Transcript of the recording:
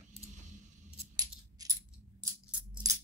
(no speech)